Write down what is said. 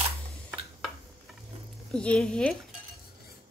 ये है।